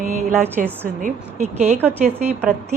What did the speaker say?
ఇలా చేస్తుంది. ఈ కేక్ వచ్చేసి ప్రతి